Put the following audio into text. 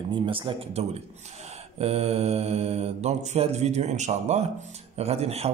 يعني مسلك دولي. Donc في هذا الفيديو ان شاء الله غادي نحاول.